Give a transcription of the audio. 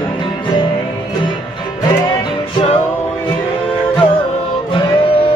Let him show you the way.